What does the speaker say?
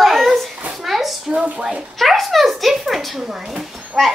Mine is strawberry. Hers smells different to mine. Right.